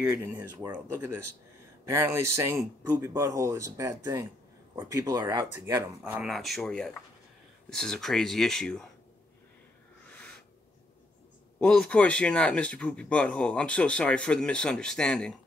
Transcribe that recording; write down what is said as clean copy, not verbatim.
In his world. Look at this. Apparently saying Poopybutthole is a bad thing, or people are out to get him. I'm not sure yet. This is a crazy issue. Well, of course you're not Mr. Poopybutthole. I'm so sorry for the misunderstanding.